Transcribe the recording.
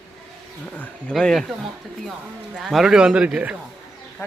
இங்கே தான் மொத்தத்தையும். மறுபடியும் வந்திருக்கு.